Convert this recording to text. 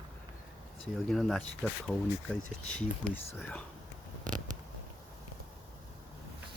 이제 여기는 날씨가 더우니까 이제 지고 있어요.